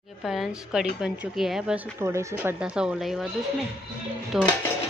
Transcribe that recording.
Friends कढ़ी बन चुकी है, बस थोड़े से पर्दा सा ओला ही हुआ उसमें तो।